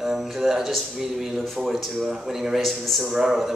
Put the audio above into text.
Because I just really, really look forward to winning a race with the Silver Arrow. That